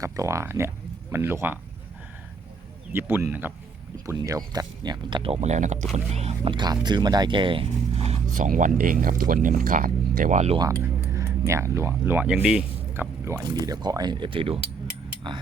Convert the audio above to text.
ครับเพราะว่าเนี่ยมันโลหะ ญี่ปุ่นนะครับ ญี่ปุ่นเดี๋ยวตัดเนี่ยผมตัดออกมาแล้วนะครับ ทุกคนมันขาดซื้อมาได้แค่2 วันเองครับทุกคนเนี่ยมันขาดแต่ว่าโลหะ เนี่ยโลหะยังดีครับโลหะยังดีเดี๋ยวเคาะให้ FC ดู